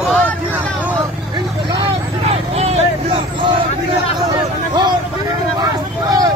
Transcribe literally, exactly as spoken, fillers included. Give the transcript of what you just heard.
Inqilab.